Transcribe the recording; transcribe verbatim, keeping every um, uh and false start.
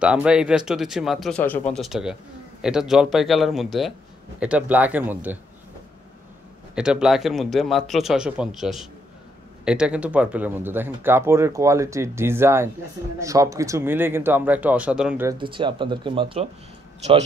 তো আমরা এই ড্রেসটা দিচ্ছি মাত্র ছয়শো পঞ্চাশ টাকা। এটা জলপাই কালারের মধ্যে, এটা ব্ল্যাকের মধ্যে, এটা ব্ল্যাকের মধ্যে মাত্র ছয়শো পঞ্চাশ। এটা কিন্তু পার্পেলের মধ্যে। দেখেন কাপড়ের কোয়ালিটি, ডিজাইন সব কিছু মিলে কিন্তু আমরা একটা অসাধারণ ড্রেস দিচ্ছি আপনাদেরকে মাত্র ছয়শো।